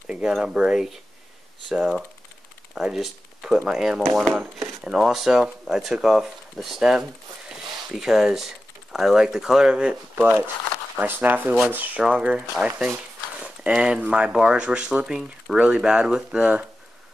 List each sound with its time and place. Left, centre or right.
0.0 s a sound: centre
0.4 s speech: centre
4.1 s speech: centre
4.8 s speech: centre
10.2 s speech: right
12.1 s speech: centre
13.4 s horse: centre
14.0 s speech: right